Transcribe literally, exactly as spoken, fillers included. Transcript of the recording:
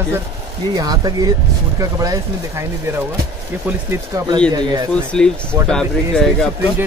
Sir ये यहाँ तक ये सूट का कपड़ा है, इसमें दिखाई नहीं दे रहा होगा। ये फुल स्लीव्स का कपड़ा दिया ये देखिए फुल गया है इसमें। Sleeves fabric bottom ये स्लीव्स रहेगा आपका। प्रिंटेड।